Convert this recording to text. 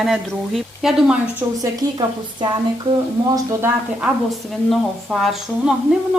Мене другі. Я думаю, що у всякі капустяники можна додати або свиного фаршу, ну, немного.